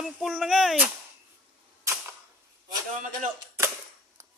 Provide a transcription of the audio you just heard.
Sampul na nga eh. Huwag ka mamagalo.